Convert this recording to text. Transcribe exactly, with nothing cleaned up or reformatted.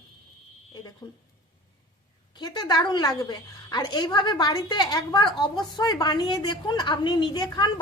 এই দেখুন, খেতে দারুণ লাগবে। আর এইভাবে বাড়িতে একবার অবশ্যই বানিয়ে দেখুন, আপনি নিজে খান।